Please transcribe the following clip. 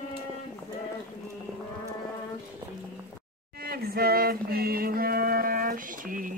Zew miłości. Zew miłości.